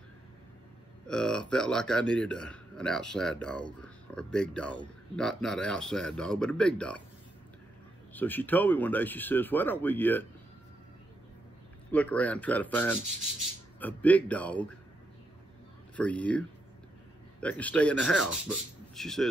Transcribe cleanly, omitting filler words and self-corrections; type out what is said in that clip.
Felt like I needed an outside dog or a big dog. Not an outside dog, but a big dog. So she told me one day, she says, why don't we look around and try to find a big dog for you that can stay in the house. But she says,